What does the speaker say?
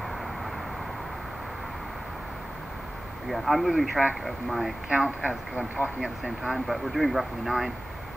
Again, I'm losing track of my count because I'm talking at the same time, but we're doing roughly 9.